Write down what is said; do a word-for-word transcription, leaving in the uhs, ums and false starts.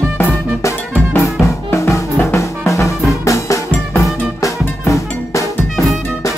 (no speech)